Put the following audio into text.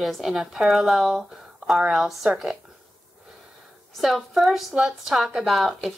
In a parallel RL circuit. So first, let's talk about if